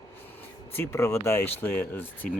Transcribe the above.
Ці провода йшли з цими.